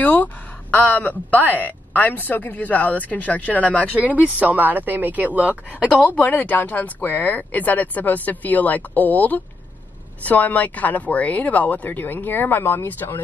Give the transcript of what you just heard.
But I'm so confused by all this construction, and I'm actually gonna be so mad if they make it look like the whole point of the downtown square is that it's supposed to feel like old. So I'm like kind of worried about what they're doing here. My mom used to own a